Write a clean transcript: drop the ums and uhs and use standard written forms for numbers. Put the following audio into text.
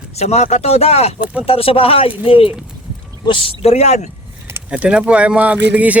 Sa mga katoda, pagpunta ro sa bahay ni Boss Dorian. Ito na po ay mga bibigay sa